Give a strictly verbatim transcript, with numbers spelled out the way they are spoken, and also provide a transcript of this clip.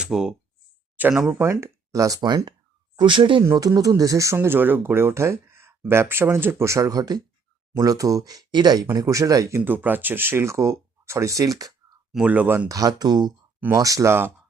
আসবো চার নম্বর point, last point, ক্রুসেডের নতুন নতুন দেশের সঙ্গে যোগাযোগ গড়ে ওঠায় ব্যবসা বাণিজ্যের প্রসার ঘটে। মূলত এরাই, মানে ক্রুসেডাই কিন্তু প্রাচ্যের শিল্প সরি সিল্ক, মূল্যবান ধাতু, মশলা।